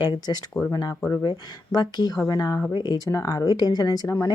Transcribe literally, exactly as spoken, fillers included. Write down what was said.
Adjust করবে না করবে বা কী হবে না হবে, এই জন্য আরোই টেনশানে ছিলাম। মানে।